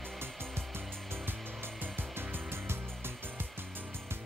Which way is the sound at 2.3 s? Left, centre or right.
Right.